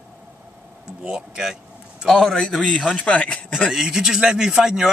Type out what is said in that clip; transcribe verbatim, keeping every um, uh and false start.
What guy? Oh, right, the wee hunchback. Like, you could just let me fight in your.